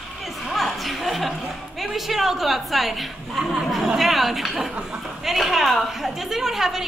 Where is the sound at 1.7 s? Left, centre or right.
Centre.